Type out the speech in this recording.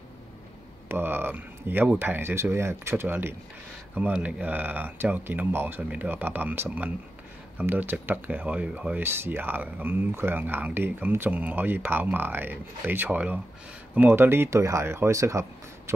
而家會平少少，因為出咗一年。咁啊，之後見到網上面都有850蚊，咁都值得嘅，可以試下嘅。咁佢又硬啲，咁仲可以跑埋比賽咯。咁我覺得呢對鞋可以適合。